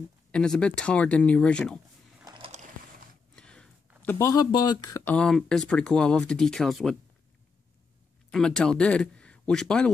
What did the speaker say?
And it's a bit taller than the original. The Baja Bug is pretty cool. I love the decals what Mattel did, which, by the